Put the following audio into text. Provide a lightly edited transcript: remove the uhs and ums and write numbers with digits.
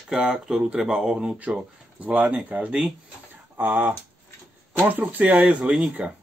Ktorú treba ohnúť, čo zvládne každý. A konštrukcia je z hliníka.